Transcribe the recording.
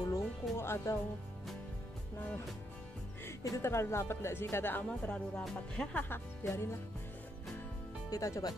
Lungko atau nah itu terlalu rapat nggak sih, kata Ama terlalu rapat. Biarinlah, kita coba.